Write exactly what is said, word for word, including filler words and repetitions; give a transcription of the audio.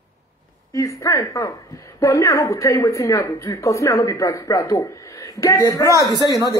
It's time now. But me, I no go tell you wetin me I go do because me I no be brag brag though. Get They brag, you say you know.